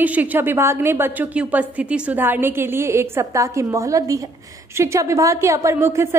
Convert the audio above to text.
शिक्षा विभाग ने बच्चों की उपस्थिति सुधारने के लिए एक सप्ताह की मोहलत दी है। शिक्षा विभाग के अपर मुख्य